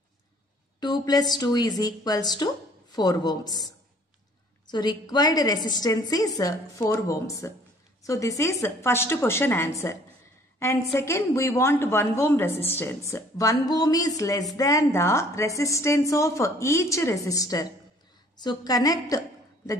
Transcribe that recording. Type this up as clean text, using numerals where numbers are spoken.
2 plus 2 is equals to 4 ohms. So required resistance is 4 ohms. So this is first question answer. And second, we want 1 ohm resistance. 1 ohm is less than the resistance of each resistor. So connect the